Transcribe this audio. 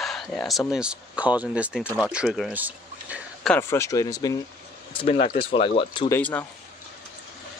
Yeah, something's causing this thing to not trigger. It's kind of frustrating. It's been like this for like what, 2 days now.